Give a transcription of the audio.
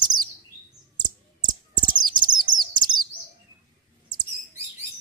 (no speech)